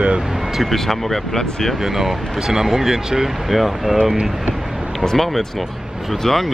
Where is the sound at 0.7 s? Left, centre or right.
Centre.